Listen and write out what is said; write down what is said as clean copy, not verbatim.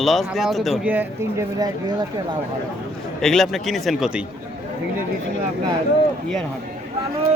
Loss দিয়ে তো দেবো। তিনটে মিলে 2000 টাকা লাভ হবে। এগুলো আপনি কিনেছেন কতই? এগুলো দিয়েছিল আপনার ইয়ার হাটে।